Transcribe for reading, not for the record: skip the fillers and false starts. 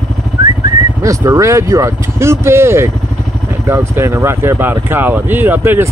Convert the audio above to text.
Mr. Red, you are too big. That dog's standing right there by the column. You're the biggest